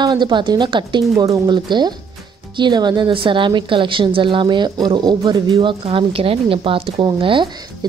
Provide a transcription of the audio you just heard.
வந்து பார்த்தீங்கன்னா cutting board உங்களுக்கு கீழே வந்து அந்த செராமிக் கலெக்ஷன்ஸ் எல்லாமே ஒரு ஒவ்வொரு வியூவாக காமிக்கிறேன், நீங்கள் பார்த்துக்கோங்க.